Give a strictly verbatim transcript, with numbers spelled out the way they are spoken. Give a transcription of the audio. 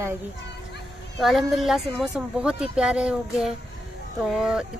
आएगी। तो अल्हम्दुलिल्लाह से मौसम बहुत ही प्यारे हो गए। तो।